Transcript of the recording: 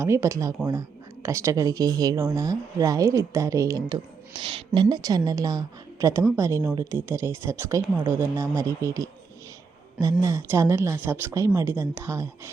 ನಾವೇ ಬದಲಾಗೋಣ. ಕಷ್ಟಗಳಿಗೆ ಹೇಳೋಣ ರಾಯರಿದ್ದಾರೆ ಎಂದು. ನನ್ನ ಚಾನಲ್ನ ಪ್ರಥಮ ಬಾರಿ ನೋಡುತ್ತಿದ್ದರೆ ಸಬ್ಸ್ಕ್ರೈಬ್ ಮಾಡೋದನ್ನು ಮರಿಬೇಡಿ. ನನ್ನ ಚಾನಲ್ನ ಸಬ್ಸ್ಕ್ರೈಬ್ ಮಾಡಿದಂತಹ.